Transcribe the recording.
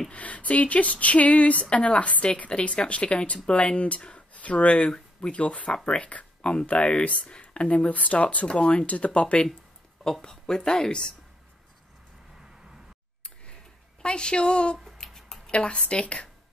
So you just choose an elastic that is actually going to blend through with your fabric on those, and then we'll start to wind the bobbin up with those. Place your elastic